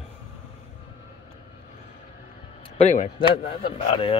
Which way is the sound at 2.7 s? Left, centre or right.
Left.